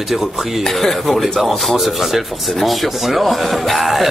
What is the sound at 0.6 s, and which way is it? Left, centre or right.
Speech, centre.